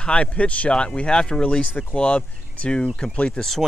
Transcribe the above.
High pitch shot, we have to release the club to complete the swing.